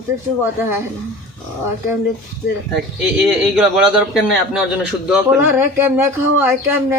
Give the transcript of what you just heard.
কিছু কথা হয় না। আর কেমনে থাক, এইগুলো বলা দরকার নেই, আপনি ওর জন্য শুদ্ধ করেন। পোলারে কেমনে খাওয়ায়, কেমনে।